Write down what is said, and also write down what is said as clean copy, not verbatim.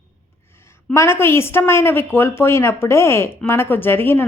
మనకు ఇష్టమైనవి కోల్పోయినప్పుడే మనకు జరిగిన.